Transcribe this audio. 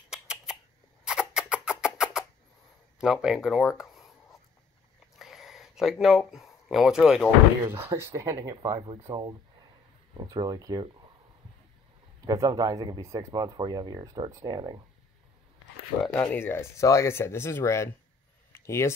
Nope, ain't gonna work. It's like, nope. And what's really adorable, the ears are standing at 5 weeks old. It's really cute. Because sometimes it can be 6 months before you have ears start standing. But not these guys. So like I said, this is Red. He is